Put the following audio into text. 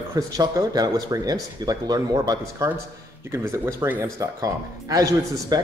Chris Chelko down at Whispering Imps. If you'd like to learn more about these cards, you can visit whisperingimps.com. As you would suspect,